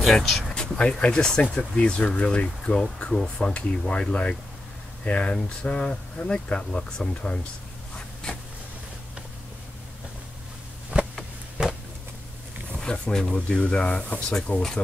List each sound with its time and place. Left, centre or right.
0.0 s speech: centre
10.9 s a sound: centre
12.9 s speech: centre